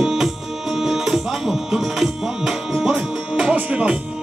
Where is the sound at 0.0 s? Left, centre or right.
Centre.